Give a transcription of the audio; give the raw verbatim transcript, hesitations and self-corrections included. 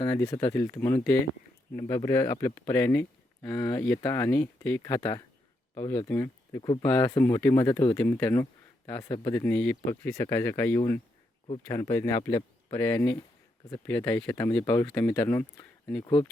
त्यांना दिसत असेल तर म्हणून ते बबरं आपल्या पर्यायाने येता आणि ते खाता. पाहू शकता तुम्ही, ते खूप असं मोठी मदत होते मित्रांनो. तर असं पद्धतीने हे पक्षी सकाळी सकाळी येऊन खूप छान पद्धतीने आपल्या पर्यायाने कसं फिरत आहे शेतामध्ये पाहू शकता मित्रांनो. आणि खूप.